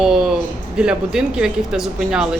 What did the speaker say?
Біля будинків яких-то зупиняли.